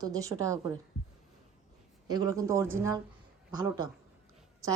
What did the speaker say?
তো 150 টাকা করে। এগুলো কিন্তু অরিজিনাল ভালোটা।